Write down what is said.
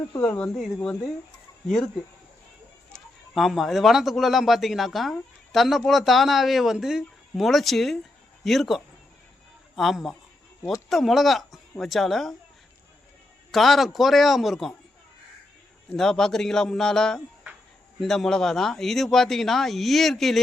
எதிர்ப்புகள் வந்து இதுக்கு வந்து இருக்குது. ஆமாம், இது வனத்துக்குள்ளெல்லாம் பார்த்தீங்கன்னாக்கா தன்னை போல் தானாகவே வந்து முளைச்சி இருக்கும். ஆமாம், ஒத்த மிளகா வச்சாலும் காரம் குறையாமல் இருக்கும். இந்த பார்க்குறீங்களா முன்னால் இந்த மிளகா தான். இது பார்த்தீங்கன்னா இயற்கையிலே.